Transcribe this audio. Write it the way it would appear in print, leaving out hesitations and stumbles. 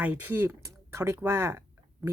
ที่เขาเรียกว่า